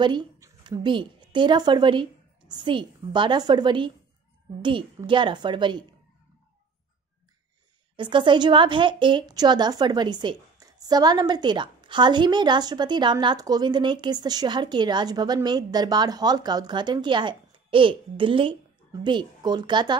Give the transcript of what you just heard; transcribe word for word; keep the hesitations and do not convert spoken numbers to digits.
B तेरह फरवरी, सी बारह फरवरी, D ग्यारह फरवरी। इसका सही जवाब है ए चौदह फरवरी से। सवाल नंबर तेरह, हाल ही में राष्ट्रपति रामनाथ कोविंद ने किस शहर के राजभवन में दरबार हॉल का उद्घाटन किया है? ए दिल्ली, बी कोलकाता।